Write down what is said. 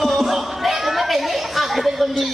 แม่กูไม่เป็นนี่อ่ะกูเป็นคนดี